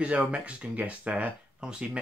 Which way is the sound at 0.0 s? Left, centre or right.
Right.